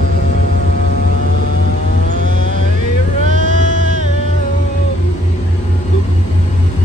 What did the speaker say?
(no speech)